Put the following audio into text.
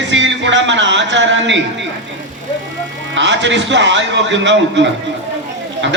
విదేశీయులు కూడా మన ఆచారాన్ని ఆచరిస్తూ ఆరోగ్యంగా ఉంటున్నారు.